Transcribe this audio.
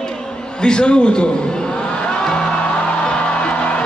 Vi saluto.